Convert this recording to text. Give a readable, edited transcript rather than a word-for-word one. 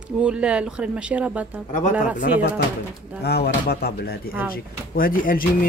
ولا الآخرين ماشي rabattable؟ Rabattable، rabattable، rabattable. هذه LG، وهذه LG.